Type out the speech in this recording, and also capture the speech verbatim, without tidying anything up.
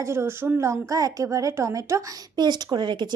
রসুন, লঙ্কা, একেবারে tomato paste করে রেখেছি।